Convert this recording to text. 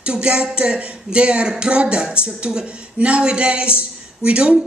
To get their products. Nowadays, we don't.